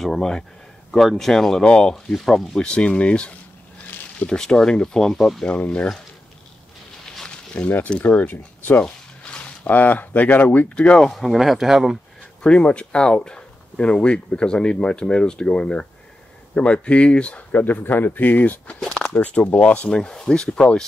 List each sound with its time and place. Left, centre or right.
0.0 s speech: centre
5.5 s speech: left
7.2 s a sound: centre
7.9 s speech: left
8.8 s a sound: centre
9.7 s speech: left
11.1 s speech: centre
12.4 s speech: centre
18.9 s a sound: centre
19.1 s speech: left
19.9 s speech: centre